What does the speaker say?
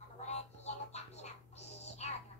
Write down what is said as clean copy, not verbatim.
Agora tu yano kapima.